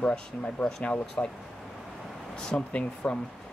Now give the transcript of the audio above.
Brush, and my brush now looks like something from